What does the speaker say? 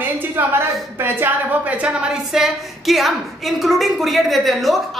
Main चीज जो हमारा पहचान है वो पहचान हमारी इससे है कि हम इंक्लूडिंग कुरियर देते हैं। लोग।